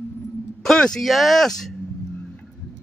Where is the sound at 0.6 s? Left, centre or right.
Centre.